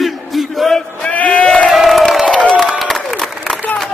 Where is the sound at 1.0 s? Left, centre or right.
Left.